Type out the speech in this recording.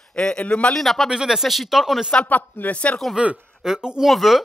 Et le Mali n'a pas besoin de serres Chitol, on ne sale pas les serres qu'on veut, où on veut.